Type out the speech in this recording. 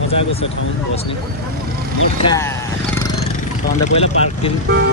मजाको छ ठाउँ बस्ने। मोटका सबभन्दा पहिला पार्किङ।